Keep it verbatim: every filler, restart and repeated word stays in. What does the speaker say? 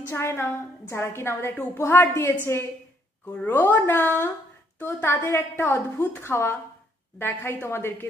China, যারা কিনা আমাদের একটা উপহার দিয়েছে করোনা, তো তাদের একটা অদ্ভুত খাওয়া দেখাই তোমাদেরকে।